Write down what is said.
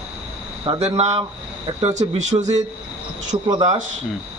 তাদের নাম একটা হচ্ছে বিশ্বজিৎ শুক্ল দাস।